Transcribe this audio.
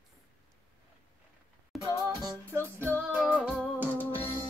Los dos.